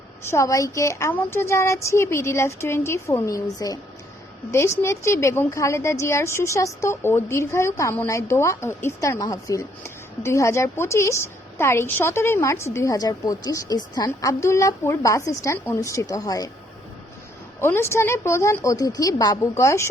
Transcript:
সবাইকে আমন্ত্রণ জানাচ্ছি বিডি লাইভ 24 নিউজে। দেশনেত্রী বেগম খালেদা জিয়ার সুস্বাস্থ্য ও দীর্ঘায়ু কামনায় দোয়া ও ইফতার মাহফিল 2025 তারিখ 17 মার্চ 2025, স্থান আবদুল্লাপুর বাস স্ট্যান্ড অনুষ্ঠিত হয়। অনুষ্ঠানে প্রধান অতিথি বাবু গয়েশ্বর।